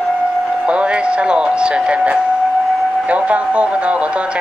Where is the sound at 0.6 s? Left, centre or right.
Right.